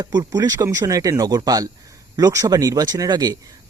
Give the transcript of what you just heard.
Barrackpore police কমিশনারেটের নগরপাল। Lok Sabha নির্বাচনের আগে।